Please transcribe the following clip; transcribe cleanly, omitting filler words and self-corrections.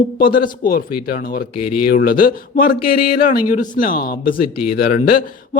30.5 square feet ആണ് work area ഉള്ളത്. Work ഏരിയയിലാണെങ്കിൽ ഒരു സ്ലാബ് സെറ്റ് ചെയ്തിട്ടുണ്ട്.